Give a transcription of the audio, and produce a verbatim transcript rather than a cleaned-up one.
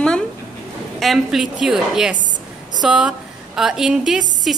Amplitude, yes. So uh, in this